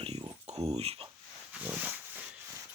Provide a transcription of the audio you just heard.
Kuźwa. Dobra.